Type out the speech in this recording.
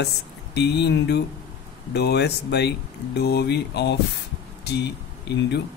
T into dou S by dou V of T into.